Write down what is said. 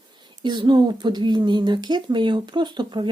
І знову подвійний накид, ми його просто пров'язуємо.